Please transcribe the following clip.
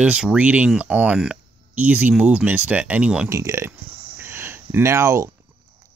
Just reading on easy movements that anyone can get. Now,